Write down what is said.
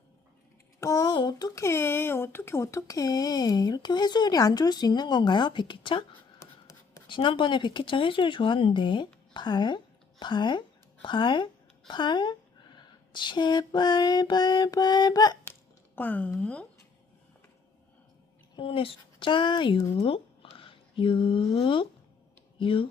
어떡해, 어떡해, 어떡해. 이렇게 회수율이 안 좋을 수 있는 건가요? 100회차? 지난번에 100회차 회수율 좋았는데. 8, 8, 8, 8, 제발, 발, 발, 발. 꽝. 행운의 숫자 6, 6, 6.